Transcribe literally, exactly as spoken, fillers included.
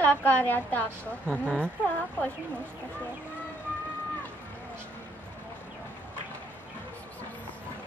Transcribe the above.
Ăla care atacă. Uh-huh. Stă acolo și mușcă și el.